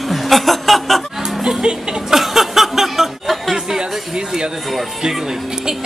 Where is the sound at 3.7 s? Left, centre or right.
Right.